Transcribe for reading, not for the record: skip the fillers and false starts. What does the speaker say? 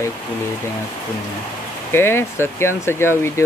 Pulih dengan sepenuhnya. Oke, sekian saja video.